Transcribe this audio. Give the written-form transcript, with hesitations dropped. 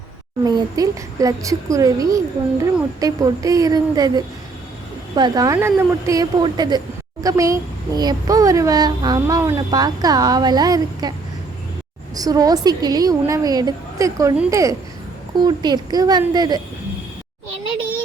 சமயத்தில் லட்சுக்குருவி ஒன்று முட்டை போட்டு இருந்தது. இப்போதான் அந்த முட்டையை போட்டது. தங்கமே, நீ எப்போ வருவ? அம்மா உன்னை பார்க்க ஆவலாக இருக்க. ரோசி கிளி உணவு எடுத்து கொண்டு கூட்டிற்கு வந்தது. என்னடி?